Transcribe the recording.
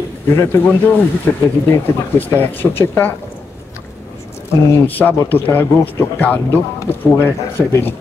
Giuseppe Buongiorno, vicepresidente di questa società. Un sabato 3 agosto caldo, eppure sei venuto.